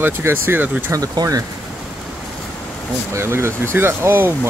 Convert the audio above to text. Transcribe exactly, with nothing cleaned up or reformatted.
Let you guys see it as we turn the corner. Oh my God, look at this. You see that? Oh my.